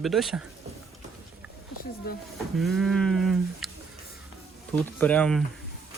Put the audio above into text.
Бідося? Щось да. Тут прям.